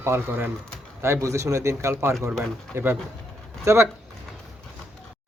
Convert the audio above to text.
পার করেন, তাই বুঝে শুনে দিনকাল পার করবেন এভাবে। যাবাক।